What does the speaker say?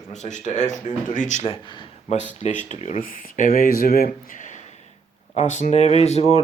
Mesela işte affluent, rich ile basitleştiriyoruz. Evasive'i aslında evasive.